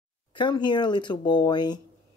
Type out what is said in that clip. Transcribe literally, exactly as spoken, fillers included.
Come here, little boy.